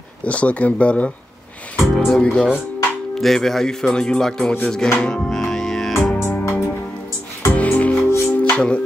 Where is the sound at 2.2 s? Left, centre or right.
Centre.